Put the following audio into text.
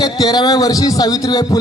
13व्या वर्षी सावित्रीबाई फुले.